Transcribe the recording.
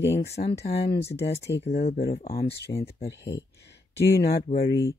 Sometimes it does take a little bit of arm strength, but hey, do not worry.